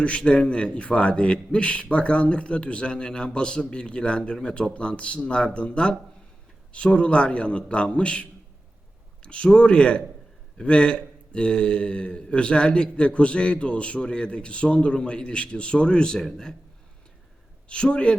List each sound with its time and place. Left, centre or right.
0.2 s a man's voice: centre
17.7 s a man's voice: centre